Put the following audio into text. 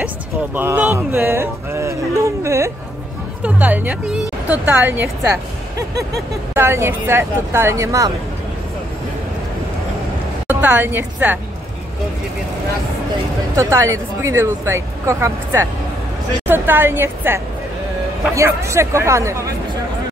O No my. No my. Totalnie. Totalnie chcę. Totalnie chcę, totalnie mam. Totalnie chcę. Totalnie, to jest Brindlewood Bay. Kocham, chcę. Totalnie chcę. Jest przekochany.